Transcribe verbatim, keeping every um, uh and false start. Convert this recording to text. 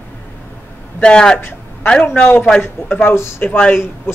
That I don't know if I if I was if I was.